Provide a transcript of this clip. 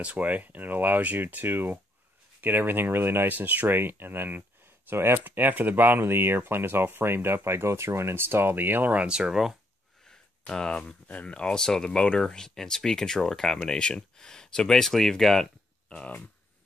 This way, and it allows you to get everything really nice and straight. And then, so after the bottom of the airplane is all framed up, I go through and install the aileron servo, and also the motor and speed controller combination. So basically you've got